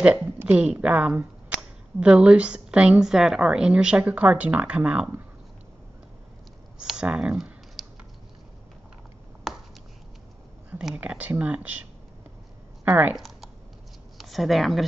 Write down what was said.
That the loose things that are in your shaker card do not come out. So I think I got too much. All right. So there, I'm going to